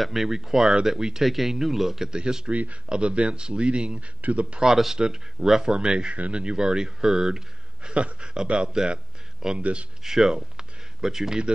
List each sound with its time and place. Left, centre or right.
0.0 s speech: centre
1.2 s speech: centre
2.1 s speech: right
2.5 s speech: right
4.6 s speech: centre
4.9 s speech: centre
7.9 s speech: right
9.6 s speech: right
10.0 s speech: centre